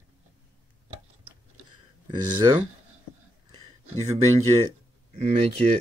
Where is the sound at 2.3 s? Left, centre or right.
Centre.